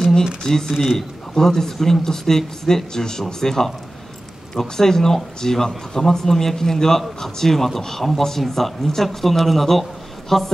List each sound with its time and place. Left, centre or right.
0.4 s speech: centre